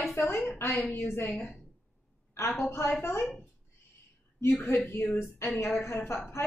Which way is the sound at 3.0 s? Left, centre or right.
Left.